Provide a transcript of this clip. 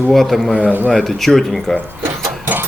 Працюватиме, знаєте, чотенько.